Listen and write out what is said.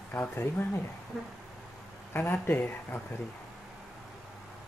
Calgary mana ya? Kanada ya, Calgary.